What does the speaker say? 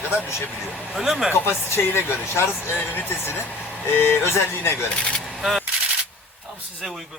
Kadar düşebiliyor. Öyle mi? Kapasite şeyine göre, şarj ünitesinin özelliğine göre. Tam size uygun.